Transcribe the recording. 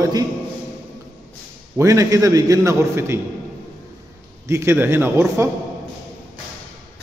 دلوقتي. وهنا كده بيجي لنا غرفتين، دي كده هنا غرفة.